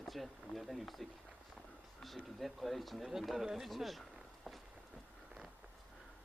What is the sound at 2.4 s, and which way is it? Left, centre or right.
Speech, centre.